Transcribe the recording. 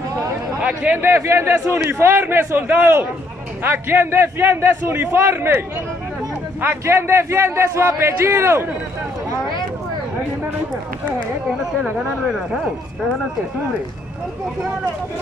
¿A quién defiende su uniforme, soldado? ¿A quién defiende su uniforme? ¿A quién defiende su apellido? A ver, pues. Hay una que no te la ganan relajado. Ustedes son los que sufren.